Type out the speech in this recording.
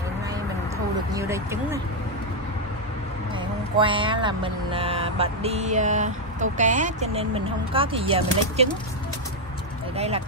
Hôm nay mình thu được nhiêu đây trứng này. Ngày hôm qua là mình bận đi câu cá cho nên mình không có thì giờ mình lấy trứng. Ở đây là.